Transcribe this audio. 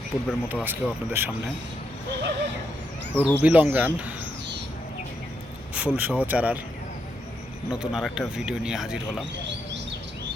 পূর্বের মতো আজকেও আপনাদের সামনে রুবি লঙ্গান ফুলসহ চারার নতুন আর একটা ভিডিও নিয়ে হাজির হলাম।